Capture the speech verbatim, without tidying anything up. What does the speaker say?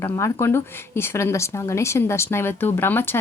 ಮಾಡಿಕೊಂಡು ಈಶ್ವರನ ದರ್ಶನ, ಗಣೇಶನ ದರ್ಶನ. ಇವತ್ತು ಬ್ರಹ್ಮಚಾರಿ.